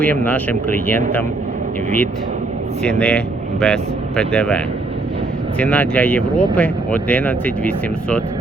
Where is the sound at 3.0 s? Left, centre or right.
Centre.